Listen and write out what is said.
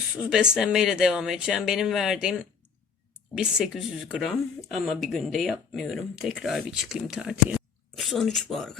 Susuz beslenmeyle devam edeceğim. Benim verdiğim 1800 gram ama bir günde yapmıyorum. Tekrar bir çıkayım tartıya. Sonuç bu arkadaşlar.